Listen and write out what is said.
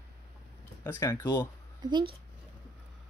That's kind of cool. I think.